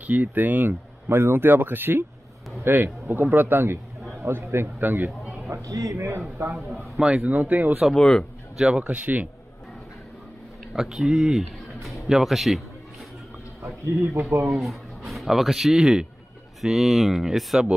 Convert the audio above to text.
Aqui tem, mas não tem abacaxi? Ei, vou comprar Tang. Onde que tem Tang? Aqui mesmo, Tang. Mas não tem o sabor de abacaxi. Aqui. E abacaxi? Aqui, bobão. Abacaxi? Sim, esse sabor.